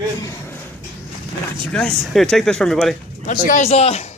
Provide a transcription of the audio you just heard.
I got you guys. Here, take this from me, buddy. Why don't you guys,